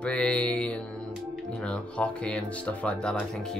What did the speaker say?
and, you know, hockey and stuff like that. I think he